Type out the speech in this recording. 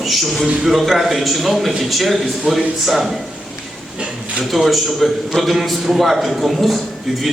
Що бюрократи і чиновники черги створюють самі. Для того, щоб продемонструвати комусь під.